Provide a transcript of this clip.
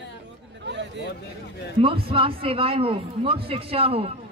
मुफ्त स्वास्थ्य सेवाएं हो, मुफ्त शिक्षा हो।